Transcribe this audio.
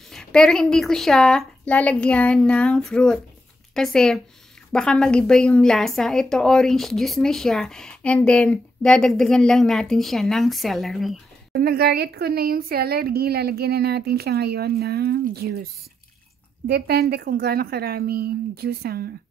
Pero hindi ko siya lalagyan ng fruit kasi baka mag-iba yung lasa. Ito, orange juice na siya. And then, dadagdagan lang natin siya ng celery. So, nagayat ko na yung celery. Lalagyan na natin siya ngayon ng juice. Depende kung gaano karaming juice ang